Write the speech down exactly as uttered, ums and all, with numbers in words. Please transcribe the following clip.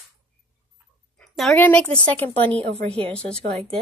Now we're gonna make the second bunny over here. So let's go like this.